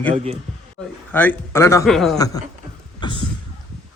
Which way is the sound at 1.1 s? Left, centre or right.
Centre.